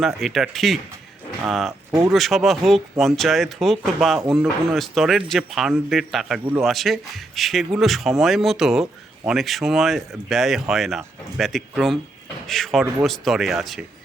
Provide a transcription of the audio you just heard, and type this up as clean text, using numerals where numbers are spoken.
না, এটা ঠিক। পৌরসভা হোক, পঞ্চায়েত হোক বা অন্য কোনো স্তরের যে ফান্ডের টাকাগুলো আসে, সেগুলো সময় মতো অনেক সময় ব্যয় হয় না, ব্যতিক্রম সর্বস্তরে আছে।